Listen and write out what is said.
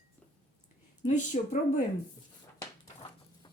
Ну що, пробуємо?